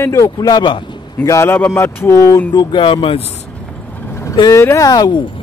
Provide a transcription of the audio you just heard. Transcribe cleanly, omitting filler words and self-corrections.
Okulaba ng'alaba matondo g'amazzi, era awo.